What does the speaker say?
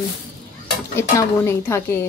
इतना वो नहीं था कि।